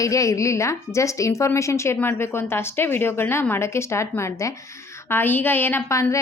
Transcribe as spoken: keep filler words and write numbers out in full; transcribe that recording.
Idea ಇರಲಿಲ್ಲ. Just information share ಮಾಡಬೇಕು ಅಂತ ಅಷ್ಟೇ ವೀಡಿಯೋಗಳನ್ನ ಮಾಡೋಕ್ಕೆ ಸ್ಟಾರ್ಟ್ ಮಾಡಿದೆ. ಈಗ ಏನಪ್ಪ ಅಂದರೆ.